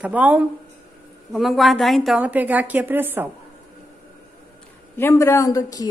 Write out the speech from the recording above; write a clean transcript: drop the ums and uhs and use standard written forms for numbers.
Tá bom? Vamos aguardar, então, ela pegar aqui a pressão. Lembrando que